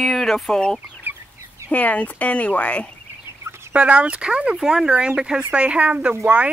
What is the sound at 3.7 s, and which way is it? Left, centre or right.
Speech, right.